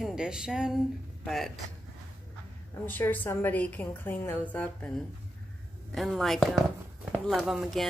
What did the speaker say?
Condition, but I'm sure somebody can clean those up and like them, love them again.